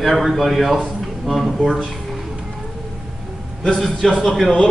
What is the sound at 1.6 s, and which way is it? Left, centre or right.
Speech, centre.